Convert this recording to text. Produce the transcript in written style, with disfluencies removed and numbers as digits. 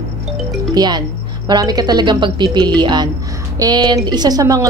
Yan. Marami ka talagang pagpipilian. And isa sa mga